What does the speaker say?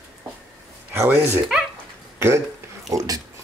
How is it? Good? Oh,